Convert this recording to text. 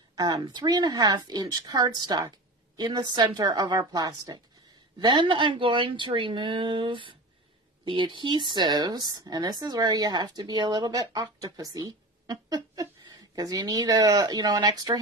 3.5 inch cardstock in the center of our plastic. Then I'm going to remove the adhesives, and this is where you have to be a little bit octopusy because you need a, you know, an extra